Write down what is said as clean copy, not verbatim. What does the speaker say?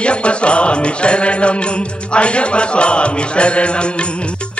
అయ్యప్ప స్వామి శరణం, అయ్యప్ప స్వామి శరణం.